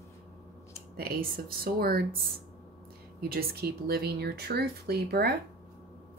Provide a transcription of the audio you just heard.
The Ace of Swords. You just keep living your truth, Libra.